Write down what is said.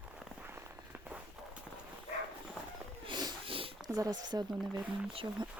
Зараз все одно не видно нічого.